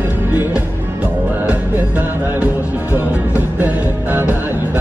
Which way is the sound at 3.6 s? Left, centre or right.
Right.